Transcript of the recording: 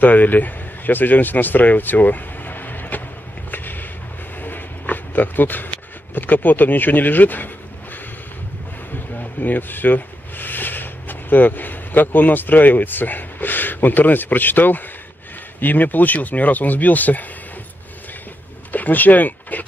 Ставили. Сейчас идем настраивать его. Так, тут под капотом ничего не лежит. Нет, все. Так, как он настраивается? В интернете прочитал. И мне получилось. У меня раз он сбился. Включаем.